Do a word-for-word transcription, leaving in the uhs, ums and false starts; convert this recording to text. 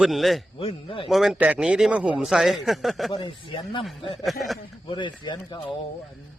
บึ้นเลย วื่นเลย บ่แม่นแตกหนี้ที่มาหุ่มใส่ บ่ได้เสียนน้ำ บ่ได้เสียนก็เอาอัน